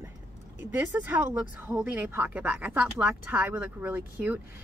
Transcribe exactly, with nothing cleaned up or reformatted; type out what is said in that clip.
This is how it looks holding a PocketBac. I thought black tie would look really cute.